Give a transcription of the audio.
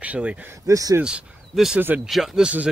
Actually, this is a